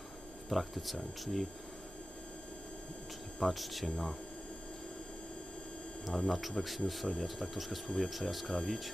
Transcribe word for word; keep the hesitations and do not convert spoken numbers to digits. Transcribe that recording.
W praktyce, czyli, czyli patrzcie na, na, na czubek sinusoidy. Ja to tak troszkę spróbuję przejaskrawić.